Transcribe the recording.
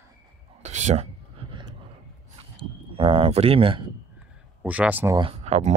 Вот все. Время ужасного обмана.